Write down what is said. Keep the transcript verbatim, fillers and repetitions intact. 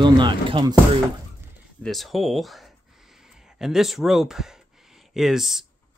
Will not come through this hole. And this rope is